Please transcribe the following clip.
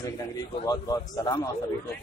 नगरी को बहुत बहुत सलाम और सभी को।